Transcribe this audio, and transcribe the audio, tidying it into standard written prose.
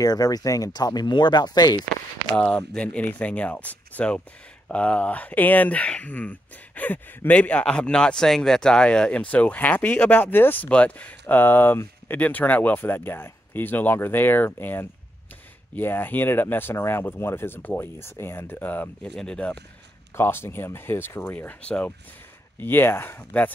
Care of everything and taught me more about faith than anything else. So, and maybe I'm not saying that I am so happy about this, but it didn't turn out well for that guy. He's no longer there, and yeah, he ended up messing around with one of his employees, and it ended up costing him his career. So, yeah, that's